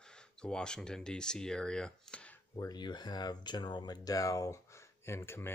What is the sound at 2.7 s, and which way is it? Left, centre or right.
Speech, left.